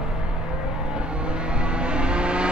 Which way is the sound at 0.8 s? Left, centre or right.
Right.